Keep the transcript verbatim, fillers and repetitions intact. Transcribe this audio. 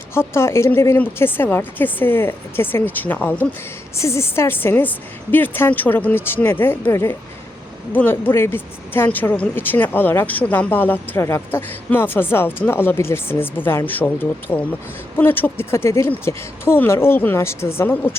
Hatta elimde benim bu kese vardı. Keseye, kesenin içine aldım. Siz isterseniz bir ten çorabın içine de böyle bunu buraya bir ten çorabın içine alarak şuradan bağlattırarak da muhafaza altına alabilirsiniz bu vermiş olduğu tohumu. Buna çok dikkat edelim ki tohumlar olgunlaştığı zaman uç